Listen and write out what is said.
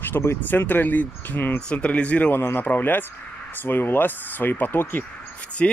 Чтобы централизированно направлять свою власть, свои потоки в те